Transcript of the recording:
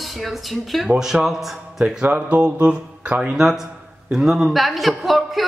Şişiyordu çünkü. Boşalt, tekrar doldur, kaynat. İnanın Ben bir de korkuyorum.